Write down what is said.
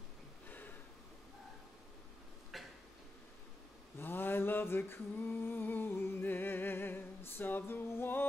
I love the coolness of the water.